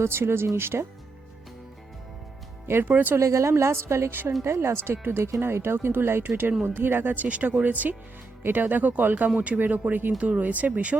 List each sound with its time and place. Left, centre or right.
0.0 s speech: right
2.6 s speech: right
3.2 s a woman's voice: right
6.2 s speech: right
7.3 s speech: right
10.1 s speech: right